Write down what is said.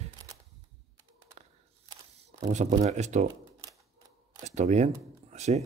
Vamos a poner esto bien, así.